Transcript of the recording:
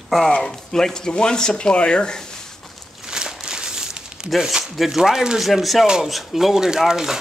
Like the one supplier, the drivers themselves loaded out of the